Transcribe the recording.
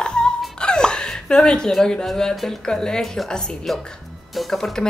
No me quiero graduar del colegio. Así, loca. Loca porque me